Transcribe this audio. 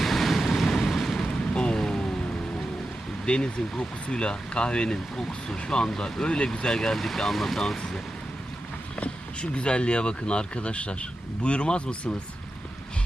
Oo, denizin kokusuyla kahvenin kokusu şu anda öyle güzel geldi ki anlatamam size. Şu güzelliğe bakın arkadaşlar. Buyurmaz mısınız?